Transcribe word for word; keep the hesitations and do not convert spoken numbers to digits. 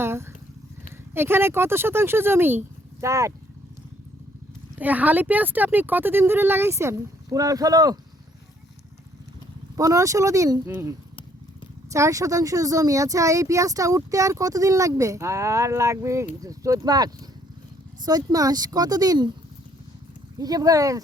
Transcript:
এখানে কত শতাংশ জমি? চার। এই হালি পেঁয়াজটা আপনি কতদিন ধরে লাগাইছেন? পনেরো ষোলো। পনেরো ষোলো দিন। হুম। চার শতাংশ জমি। আচ্ছা, এই পেঁয়াজটা উঠতে আর কতদিন লাগবে? আর লাগবে চৈত মাস। চৈত মাস। কতদিন? হিসেব করেন।